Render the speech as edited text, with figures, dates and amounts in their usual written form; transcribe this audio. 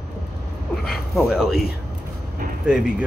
Oh, Ellie, baby girl.